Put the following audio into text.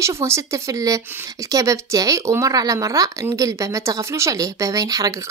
شوفوا نستف الكباب تاعي ومرة على مرة نقلبه، ما تغفلوش عليه باه ما ينحرق.